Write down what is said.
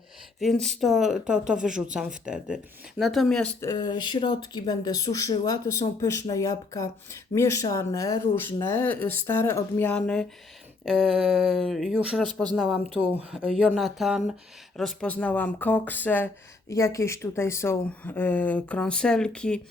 Więc to wyrzucam wtedy. Natomiast środki będę suszyła. To są pyszne jabłka mieszane, różne, stare odmiany. Już rozpoznałam tu Jonathan, rozpoznałam koksę, jakieś tutaj są krąselki.